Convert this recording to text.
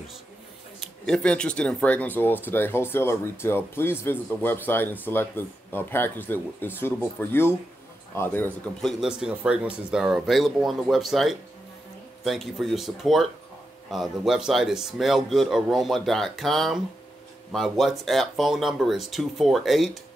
If interested in fragrance oils today, wholesale or retail, please visit the website and select the package that is suitable for you. There is a complete listing of fragrances that are available on the website. Thank you for your support. The website is smellgoodaroma.com. My WhatsApp phone number is 248.